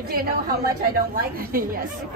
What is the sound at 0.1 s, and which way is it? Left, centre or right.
Speech, right.